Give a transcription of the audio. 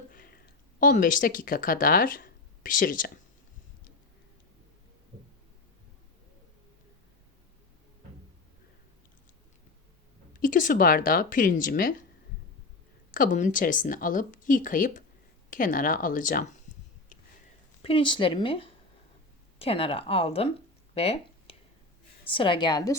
15 dakika kadar pişireceğim. 2 su bardağı pirincimi kabımın içerisine alıp yıkayıp kenara alacağım. Pirinçlerimi kenara aldım ve sıra geldi.